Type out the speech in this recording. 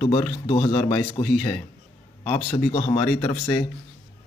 अक्टूबर 2022 को ही है। आप सभी को हमारी तरफ से।